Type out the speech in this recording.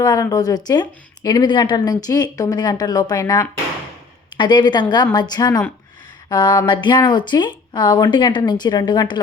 శుక్రవారం రోజు వచ్చి 8 గంటల నుంచి 9 గంటల లోపైన, అదేవిధంగా మధ్యాహ్నం వచ్చి 1 గంట నుంచి 2 గంటల.